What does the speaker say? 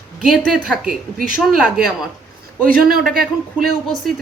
গেঁথে থাকে, ভীষণ লাগে আমার। ওই জন্য ওটাকে এখন খুলে উপস্থিত।